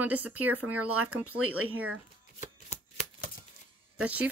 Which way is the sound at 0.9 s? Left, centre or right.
Right.